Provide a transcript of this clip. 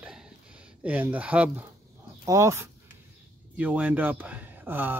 And the hub off, you'll end up